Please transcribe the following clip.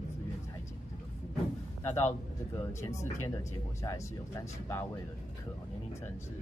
自愿采检这个服务。那到这个前4天的结果下来是有38位的旅客，年龄层是。